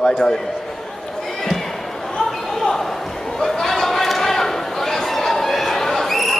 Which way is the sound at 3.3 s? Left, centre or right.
Centre.